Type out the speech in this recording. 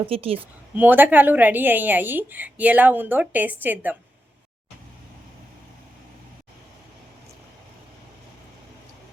మోదకాలు ready అయ్యాయి. ఎలా ఉందో టేస్ట్ చేద్దాం.